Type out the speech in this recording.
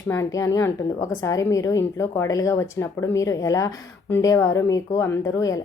Aunty అని అంటుంది. ఒకసారి మీరు ఇంట్లో కోడలిగా వచ్చినప్పుడు మీరు ఎలా ఉండేవారు, మీకు అందరూ.